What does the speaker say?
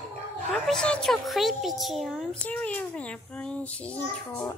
What was that so creepy to you?